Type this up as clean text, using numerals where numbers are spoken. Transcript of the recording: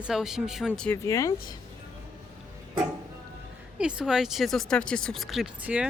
Za 89. I słuchajcie, zostawcie subskrypcję.